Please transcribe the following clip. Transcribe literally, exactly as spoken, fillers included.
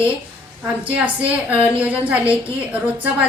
आमचे असे अ, नियोजन झाले की रोजचा बाजार.